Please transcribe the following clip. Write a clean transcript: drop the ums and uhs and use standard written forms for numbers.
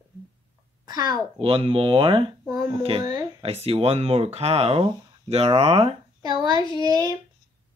Cow. One more. One more. I see one more cow. There are There was sheep.